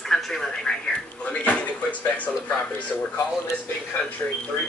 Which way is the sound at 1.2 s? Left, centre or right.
Left.